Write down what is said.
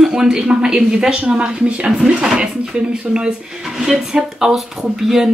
Und ich mache mal eben die Wäsche und dann mache ich mich ans Mittagessen. Ich will nämlich so ein neues Rezept ausprobieren.